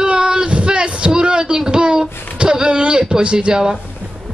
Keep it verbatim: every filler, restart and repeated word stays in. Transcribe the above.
Ôn fest urodnik bōł, to bym niy posiedziała.